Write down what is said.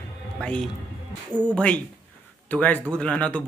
Bye. ओ भाई, तो guys दूध लाना तो।